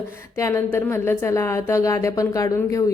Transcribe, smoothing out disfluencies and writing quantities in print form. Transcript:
त्यानंतर म्हणलं चला आता गाद्या पण काढून घेऊ.